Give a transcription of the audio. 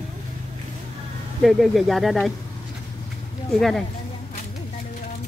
Đi đi về ra đây. Đi ra đây.